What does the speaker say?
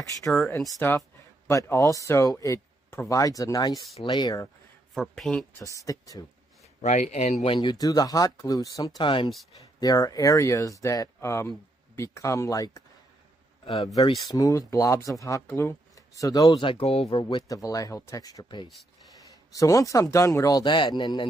Texture and stuff, but also it provides a nice layer for paint to stick to, right? And when you do the hot glue, sometimes there are areas that become like very smooth blobs of hot glue. So those I go over with the Vallejo texture paste. So once I'm done with all that, and